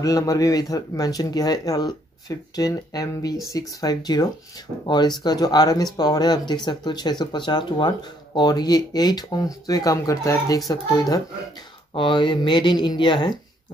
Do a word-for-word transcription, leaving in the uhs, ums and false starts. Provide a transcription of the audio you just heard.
Model number भी इधर mention किया है L fifteen M B six five zero. और इसका जो R M S power है आप देख सकते हो छः सौ पचास वाट और ये एट ओम्स पे काम करता है, आप देख सकते हो इधर। और ये मेड इन इंडिया है।